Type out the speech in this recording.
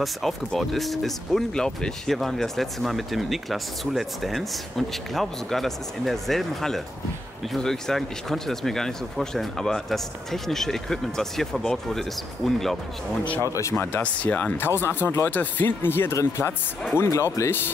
Was aufgebaut ist, ist unglaublich. Hier waren wir das letzte Mal mit dem Niklas zu Let's Dance und ich glaube sogar, das ist in derselben Halle. Und ich muss wirklich sagen, ich konnte das mir gar nicht so vorstellen, aber das technische Equipment, was hier verbaut wurde, ist unglaublich. Und schaut euch mal das hier an. 1800 Leute finden hier drin Platz. Unglaublich.